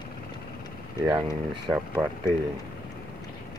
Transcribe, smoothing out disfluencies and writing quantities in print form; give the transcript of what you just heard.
Yang seperti.